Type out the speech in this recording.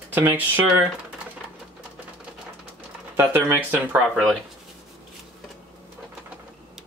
to make sure that they're mixed in properly.